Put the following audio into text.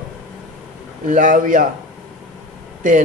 લાવ્યા. તે.